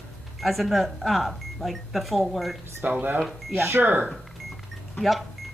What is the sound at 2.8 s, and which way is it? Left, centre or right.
Speech, right.